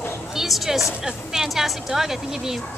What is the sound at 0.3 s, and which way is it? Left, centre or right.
A woman's voice, centre.